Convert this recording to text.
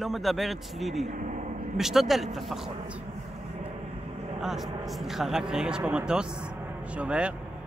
לא מדברת שלילי. משתדלת לפחות. סליחה, רק רגע, יש פה מטוס שעובר.